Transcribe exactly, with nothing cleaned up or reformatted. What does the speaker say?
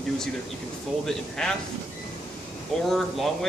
Do is either you can fold it in half or long way.